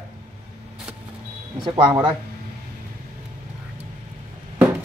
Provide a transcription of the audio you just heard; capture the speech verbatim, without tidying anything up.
Mình sẽ quàng vào đây.